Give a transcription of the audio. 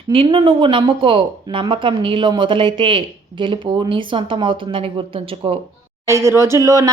నిన్ను నువ్వు నమ్ముకో. నమ్మకం నీలో మొదలైతే గెలుపు నీ సొంతం అవుతుందని గుర్తుంచుకో. 5 రోజుల్లో.